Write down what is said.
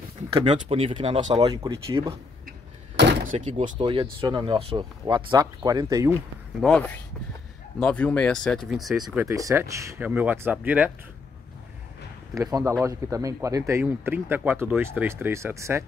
Um caminhão disponível aqui na nossa loja em Curitiba. Você que gostou aí, adiciona o nosso WhatsApp 41 9 9167 2657, é o meu WhatsApp direto. O telefone da loja aqui também 41 30 42 3377.